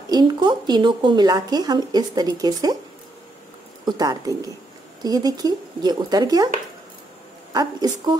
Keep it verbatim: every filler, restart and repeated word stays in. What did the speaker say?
इनको तीनों को मिला के हम इस तरीके से उतार देंगे। तो ये देखिए ये उतर गया। अब इसको